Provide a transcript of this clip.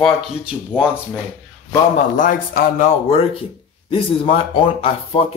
Fuck YouTube wants, man. But my likes are not working. This is my own I fucking.